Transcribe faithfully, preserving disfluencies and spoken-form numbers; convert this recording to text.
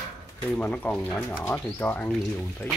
Khi mà nó còn nhỏ nhỏ thì cho ăn nhiều một tí.